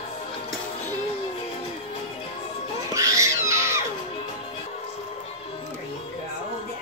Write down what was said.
There you go.